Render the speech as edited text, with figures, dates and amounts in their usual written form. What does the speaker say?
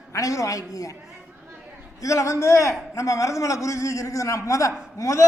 அனைவரும் வாங்கிக்கிங்க. இதில் வந்து நம்ம மருதமலை குருஜிக்கு இருக்குது. நான் முத.